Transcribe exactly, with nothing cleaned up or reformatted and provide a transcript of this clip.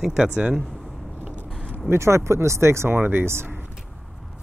Think that's in. Let me try putting the stakes on one of these.